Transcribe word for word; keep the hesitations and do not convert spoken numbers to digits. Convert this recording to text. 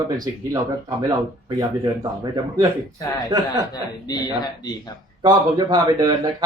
ก็เป็นสิ่งที่เราก็ทำให้เราพยายามจะเดินต่อแม้จะเมื่อย ใช่ใช่ใช่ดีนะฮะดีครับ ก็ผมจะพาไปเดินนะครับ